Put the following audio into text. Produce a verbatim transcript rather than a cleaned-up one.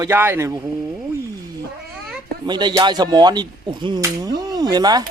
ยายเนี่ยโอ้โห ไม่ได้ยายสมอนนี่โอ้โห เห็นไหม